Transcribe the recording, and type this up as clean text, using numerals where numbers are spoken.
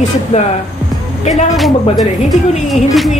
Isip na kailangan ko magmadali. Hindi ko.